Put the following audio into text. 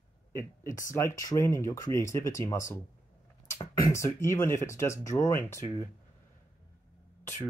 It's like training your creativity muscle. So even if it's just drawing to